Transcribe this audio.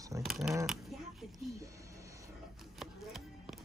Like that.